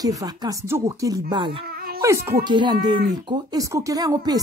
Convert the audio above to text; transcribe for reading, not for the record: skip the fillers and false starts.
Ke vacances, nzoko oke libala. O escroquerie ya ndeni ko escroquerie yango mpe.